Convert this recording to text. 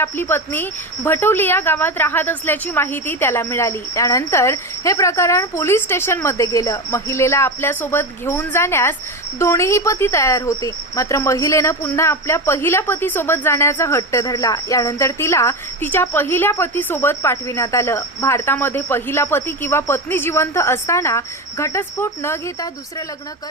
आपली पत्नी भटोली या गावात राहत असल्याची माहिती त्याला मिळाली. त्यानंतर हे प्रकरण पोलीस स्टेशनमध्ये गेलं. महिलेला आपल्यासोबत घेऊन जाण्यास दोन्हीही पती तयार होते. मात्र महिलेनं पुन्हा आपल्या पहिल्या पतीसोबत जाण्याचा हट्ट धरला. यानंतर तिला तिच्या पहिल्या पतीसोबत पाठविण्यात आलं. भारतामध्ये पहिला पती किंवा पत्नी जिवंत असताना घटस्फोट न घेता दुसरं लग्न.